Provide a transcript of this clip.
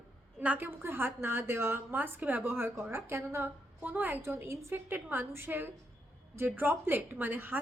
নাকে মুখে হাত না দেওয়া, মাস্ক ব্যবহার করা। কেননা কোনো একজন ইনফেক্টেড মানুষের যে ড্রপলেট মানে